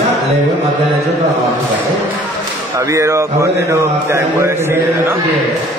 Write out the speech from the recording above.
လေဝဲမှာပြန်လည်ကျင်းပမှာဖြစ်ပါတယ် အပြီးတော့ကွန်တို့ပြိုင်ပွဲရှိတယ်နော်။